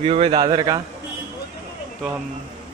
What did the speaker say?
View है दादर का। तो हम।